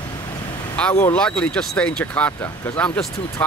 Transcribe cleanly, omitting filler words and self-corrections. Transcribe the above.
I will likely just stay in Jakarta because I'm just too tired.